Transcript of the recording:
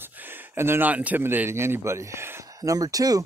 And they're not intimidating anybody. Number two,